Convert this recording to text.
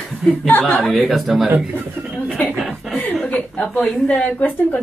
இப்பெல்லாம் அதுவே கஷ்டமா இருக்கு. ஓகே, அப்போ இந்த கொஸ்டின்.